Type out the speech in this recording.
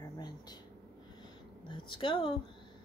Let's go.